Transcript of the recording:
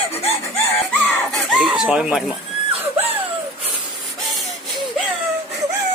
అది స్వామి మహిమ.